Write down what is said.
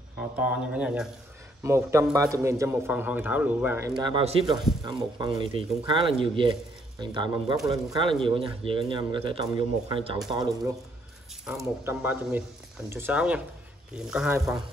Hoa to nha cả nhà nha. 130.000 cho một phần hoàng thảo lụa vàng, em đã bao ship rồi. Đó, một phần này thì cũng khá là nhiều về. Hiện tại mầm gốc lên cũng khá là nhiều nha. Về cả nhà mình có thể trồng vô một hai chậu to được luôn. Đó, 130.000 hình số 6 nha. Thì em có hai phần.